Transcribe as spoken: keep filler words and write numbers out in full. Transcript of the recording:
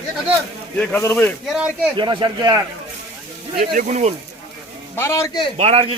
एक हजार. एक हजार रुपये. तेरा आर के. तेराशे चार एक एक गुण बोल. बारा आर के. बारा.